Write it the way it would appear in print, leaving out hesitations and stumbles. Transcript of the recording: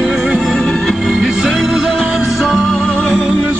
He sings a love song.